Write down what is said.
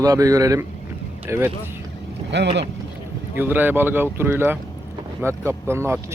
Abi görelim. Evet. Efendim adam. Yıldıray Balık Avı turuyla Mert Kaplan'la.